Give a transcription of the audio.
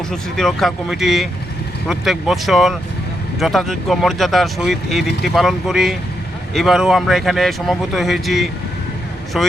স্মৃতিরক্ষা committee প্রত্যেক বছর যথাযোগ্য মর্যাদার সহিত এই দিনটি পালন করি। এবারও আমরা এখানে সমবেত হয়েছি। শহীদ।